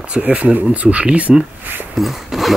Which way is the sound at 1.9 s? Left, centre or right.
Centre.